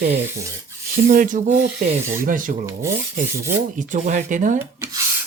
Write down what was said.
빼고 힘을 주고 빼고 이런 식으로 해주고, 이쪽을 할 때는